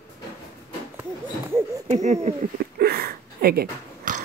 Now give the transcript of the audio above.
Okay.